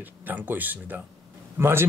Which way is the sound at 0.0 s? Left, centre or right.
Right.